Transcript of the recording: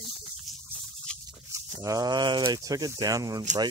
They took it down right.